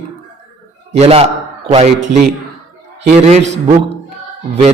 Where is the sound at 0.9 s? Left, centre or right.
Right.